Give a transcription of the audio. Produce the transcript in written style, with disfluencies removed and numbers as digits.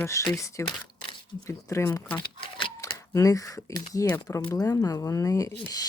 Рашистів підтримка. В них є проблеми, вони.